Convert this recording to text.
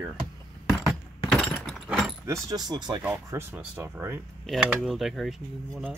Here. This just looks like all Christmas stuff, right? Yeah, like little decorations and whatnot.